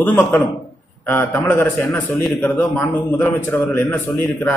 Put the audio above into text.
பொதுமக்களும் தமிழக அரசு என்ன சொல்லியிருக்கிறதோ, மாண்புமிகு முதலமைச்சர் அவர்கள் என்ன சொல்லியிருக்கிறார்.